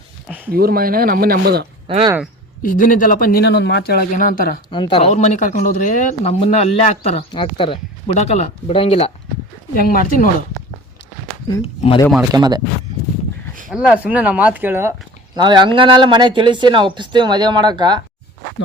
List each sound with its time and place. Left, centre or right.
0.3 s a sound: centre
0.5 s speech: right
1.9 s speech: right
2.6 s speech: left
4.7 s speech: left
9.7 s speech: left
11.4 s speech: left
12.3 s speech: centre
13.7 s speech: centre